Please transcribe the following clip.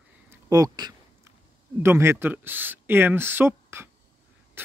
Och de heter en SOP.